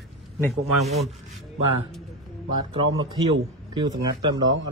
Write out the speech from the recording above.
នេះពុកម៉ែបងប្អូនបាទបាទក្រោមនៅខៀវខៀវសងាត់តែម្ដង។